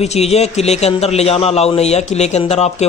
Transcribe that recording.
चीज़ें किले के अंदर ले जाना अलाउ नहीं है। किले के अंदर आप।